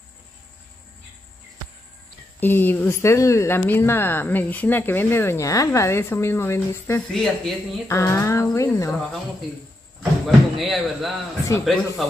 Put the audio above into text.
Y usted la misma medicina que vende doña Alba, de eso mismo vende usted. Sí, así es, señorito. Ah, bueno. Trabajamos igual con ella, ¿verdad? Sí, a precios pues.